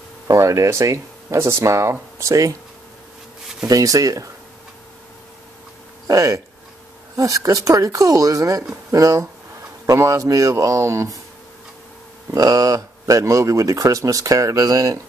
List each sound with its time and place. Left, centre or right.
0.3 s speech: right
3.6 s speech: right
6.0 s speech: right
12.4 s speech: right